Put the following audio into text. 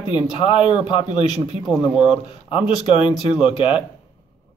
The entire population of people in the world. I'm just going to look at